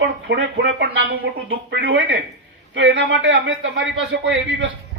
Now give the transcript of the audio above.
પણ ખૂણે ખૂણે પણ નાનું મોટું દુઃખ પડ્યું હોય ને, તો એના માટે અમે તમારી પાસે કોઈ એવી વસ્તુ.